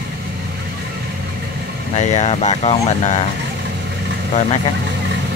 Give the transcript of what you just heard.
Này bà con mình coi máy cắt.